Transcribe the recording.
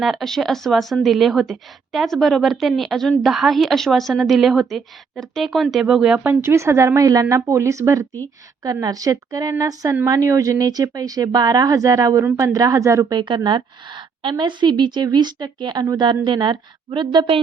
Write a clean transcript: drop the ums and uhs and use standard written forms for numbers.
असे आश्वासन दिले होते. त्याचबरोबर त्यांनी अजून 10ही आश्वासनं दिले होते, तर ते कोणते बघूया. 25,000 महिलांना पोलीस भरती करणार, शेतकऱ्यांना सन्मान योजनेचे पैसे 12,000वरून 15,000 रुपये करणार, MSCBचे 20% अनुदान देणार, वृद्ध.